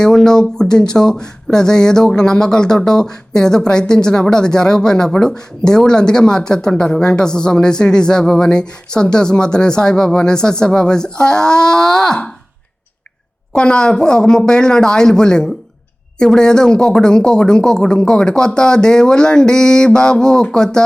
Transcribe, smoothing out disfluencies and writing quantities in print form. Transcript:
దేవుణ్ణి పూజించో లేదా ఏదో ఒకటి నమ్మకాలతోటో మీరు ఏదో ప్రయత్నించినప్పుడు అది జరగకపోయినప్పుడు దేవుళ్ళు అందుకే మార్చేస్తుంటారు. వెంకటేశ్వర స్వామిని, షిరిడి సాయిబాబాని, సంతోష్ మాతని, సాయిబాబాని, సత్యబాబా. కొన్న ఒక 30 ఏళ్ళ నాడు ఆయిల్ పుల్లింగ్, ఇప్పుడు ఏదో ఇంకొకటి ఇంకొకటి ఇంకొకటి ఇంకొకటి, కొత్త దేవుళ్ళండి బాబు కొత్త.